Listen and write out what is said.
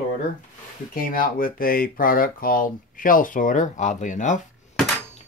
Sorter, who came out with a product called Shellsorter, oddly enough.